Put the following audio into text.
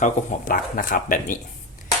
เข้ากับหัวปลั๊กนะครับ แบบนี้